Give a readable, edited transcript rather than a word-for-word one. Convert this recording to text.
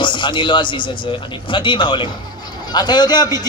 אני לא אזיז את זה, קדימה אולג. אתה יודע בדיוק.